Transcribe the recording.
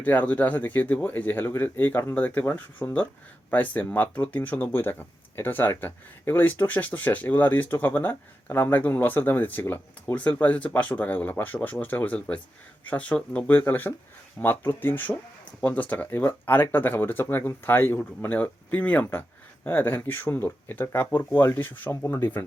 আরও দুইটা আছে, দেখিয়ে দেবো। এই যে হ্যালো কিটির এই কার্টুনটা দেখতে পারেন, খুব সুন্দর, প্রাইস সেম, মাত্র 390 টাকা। এটা হচ্ছে আরেকটা। এগুলো স্টক শেষ তো শেষ, এগুলো আর রিস্টক হবে না, কারণ আমরা একদম লসের দামে দিচ্ছি এগুলো। হোলসেল প্রাইস হচ্ছে 500 টাকা, এগুলো 500, 550 টাকা হোলসেল প্রাইস। 790-এর কালেকশন মাত্র 350 টাকা। এবার আরেকটা দেখাবো, এটা হচ্ছে আপনার একদম থাই হুড, মানে প্রিমিয়ামটা। হ্যাঁ, দেখেন কি সুন্দর, এটা কাপড় কোয়ালিটি সম্পূর্ণ ডিফারেন্ট।